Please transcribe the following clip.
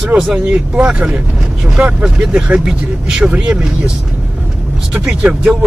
Слезы они плакали, что как вас, бедных, обидели, еще время есть. Вступите в деловой.